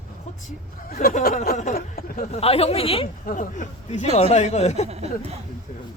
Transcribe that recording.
코치? 아, 형민이? 뛰지 말라 이거네.